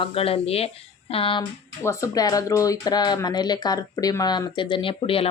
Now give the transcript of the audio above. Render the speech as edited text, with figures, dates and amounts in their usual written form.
ಗಳಲ್ಲಿ ಹೊಸಬ್ರು ಯಾರಾದರೂ ಈ ಥರ ಮನೆಯಲ್ಲೇ ಖಾರದ ಪುಡಿ ಮತ್ತು ಧನಿಯಾ ಪುಡಿ ಎಲ್ಲ.